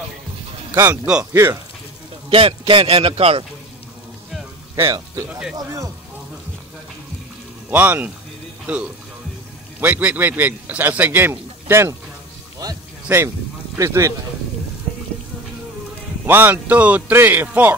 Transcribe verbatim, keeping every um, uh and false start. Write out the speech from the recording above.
Come, go, here. Ken, Ken and the car. Here, two. Okay. One, two. Wait, wait, wait, wait. I say game. Ken. What? Same. Please do it. One, two, three, four.